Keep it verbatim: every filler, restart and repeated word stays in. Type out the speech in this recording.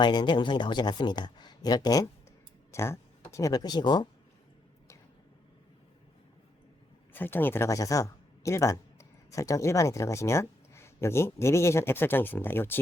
되는데 음성이 나오질 않습니다. 이럴 땐 자, 티맵을 끄시고 설정에 들어가셔서 일반 설정 일반에 들어가시면 여기 내비게이션 앱 설정이 있습니다. 요